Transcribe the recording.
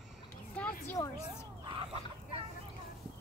That's yours.